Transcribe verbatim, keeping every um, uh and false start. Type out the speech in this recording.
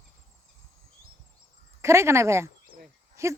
खरंय का नाही भया? हे.